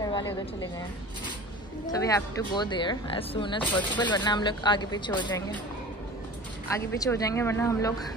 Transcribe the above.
घर वाले उधर चले गए हैं, so we have to go there as soon as possible, वरना हम लोग आगे पीछे हो जाएंगे, आगे पीछे हो जाएंगे वरना हम लोग।